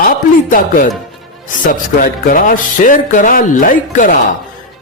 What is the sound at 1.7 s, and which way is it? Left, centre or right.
Speech, left.